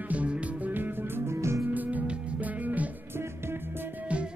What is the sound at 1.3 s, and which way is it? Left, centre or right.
Music, right.